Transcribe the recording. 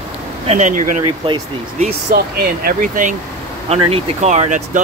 And then you're going to replace these. These suck in everything underneath the car that's dust.